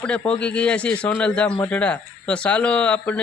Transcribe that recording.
આપણે પહોંચી ગયા છીએ સોનલધામ મઢડા. તો ચાલો આપણે.